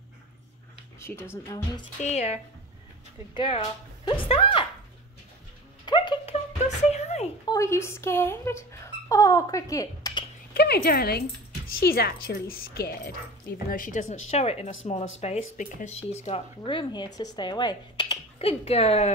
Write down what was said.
She doesn't know who's here. Good girl. Who's that? Cricket, come go say hi. Oh, are you scared? Oh, Cricket. Come here, darling. She's actually scared, even though she doesn't show it in a smaller space because she's got room here to stay away. Good girl.